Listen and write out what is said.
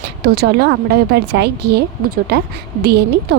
তো চলো আমরা এবার যাই, গিয়ে পুজোটা দিয়ে নিই। তো।